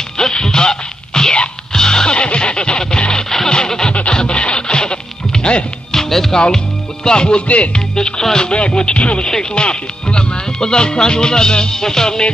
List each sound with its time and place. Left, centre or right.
0.2 s music: centre
5.9 s music: centre
6.3 s speech: centre
7.4 s music: left
7.9 s speech: centre
8.5 s speech: left